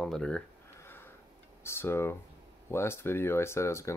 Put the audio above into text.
So last video I said I was going